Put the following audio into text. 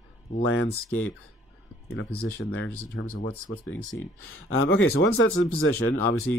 landscape, you know, position there, just in terms of what's being seen. Okay, so once that's in position, obviously